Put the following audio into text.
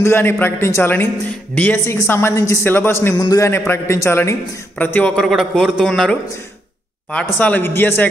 ముందుగానే ప్రకటించాలని, డిఎస్సికి సంబంధించి సిలబస్ని ముందుగానే ప్రకటించాలని ప్రతి ఒక్కరు కూడా కోరుతూ ఉన్నారు. పాఠశాల విద్యాశాఖ.